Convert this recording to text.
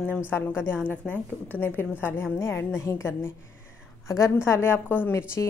हमने मसालों का ध्यान रखना है कि उतने फिर मसाले हमने ऐड नहीं करने। अगर मसाले आपको मिर्ची।